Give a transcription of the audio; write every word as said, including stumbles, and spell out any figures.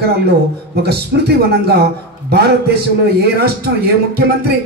ఎకరాల్లో ఒక స్మృతి వనంగా భారతదేశంలో ఏ రాష్ట్రం ఏ ముఖ్యమంత్రి.